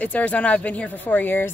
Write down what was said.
It's Arizona. I've been here for 4 years.